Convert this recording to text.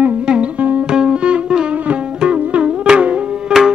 (no speech)